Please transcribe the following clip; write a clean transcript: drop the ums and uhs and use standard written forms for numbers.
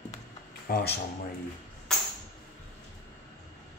Gosh almighty.